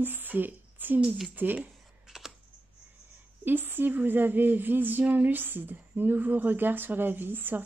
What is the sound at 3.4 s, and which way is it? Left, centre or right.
A woman's voice, right.